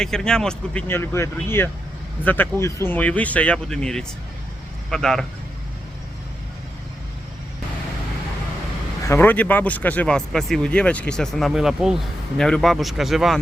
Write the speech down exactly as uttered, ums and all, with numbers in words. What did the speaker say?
Херня, может купить мне любые другие за такую сумму и выше, я буду мерить. Подарок. Вроде бабушка жива. Спросил у девочки, сейчас она мыла пол. Я говорю: «Бабушка жива?»